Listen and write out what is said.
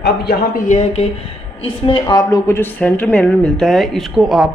अब यहाँ पे यह है कि इसमें आप लोगों को जो सेंटर मैनुअल मिलता है इसको आप।